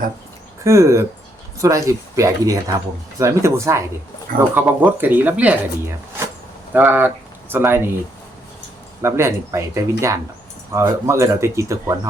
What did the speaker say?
ครับ คือส่วนหลายสิแปลกอีหลีคันถามผมส่วนหลายมีแต่ผู้ชายเดะ ครับ เขาบางบดก็ดีลับแลก็ดีครับ แต่ว่าส่วนหลายนี่ลับแลนี่ไปแต่วิญญาณดอกเอามาเอิ้นเอาแต่จิตตะขวัญ